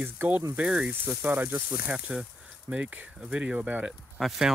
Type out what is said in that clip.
These golden berries, so I thought I just would have to make a video about it. I found